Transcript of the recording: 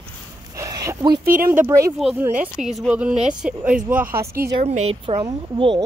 We feed him the Brave Wilderness because wilderness is what huskies are made from, wool.